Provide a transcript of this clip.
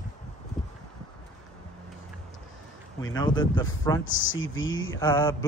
We know that the front CV